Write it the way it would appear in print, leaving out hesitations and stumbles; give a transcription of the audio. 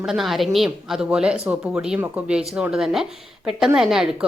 നമ്മുടെ നാരങ്ങയും അതുപോലെ സോപ്പ് പൊടിയും ഒക്കെ ഉപയോഗിച്ചതുകൊണ്ട് തന്നെ പെട്ടെന്ന് തന്നെ അഴുക്ക്.